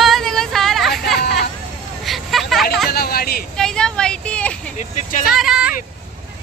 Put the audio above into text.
देखो सारा। गाड़ी चला गाड़ी। कैसा बैठी है। पिप पिप चला। सारा। पिप।